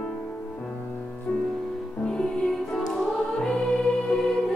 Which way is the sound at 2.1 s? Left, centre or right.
Centre.